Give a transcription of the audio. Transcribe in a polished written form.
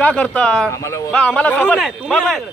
का करता? मग आम्हाला सबर नाही, तुम्ही.